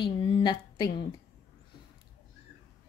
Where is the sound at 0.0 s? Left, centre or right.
Centre.